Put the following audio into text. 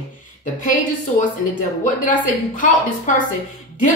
The Page of Swords and the Devil. What did I say? You caught this person.